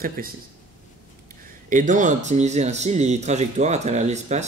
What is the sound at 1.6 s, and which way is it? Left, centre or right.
Speech, right.